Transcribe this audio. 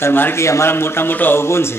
મારે કે અમારા મોટા મોટો અવગુણ છે.